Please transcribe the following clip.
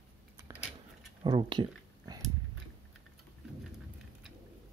Руки.